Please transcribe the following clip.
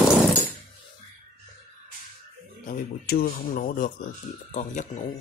Tại vì buổi trưa không nổ được, còn giấc ngủ.